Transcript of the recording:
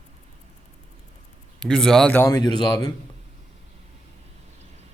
Güzel, devam ediyoruz abim.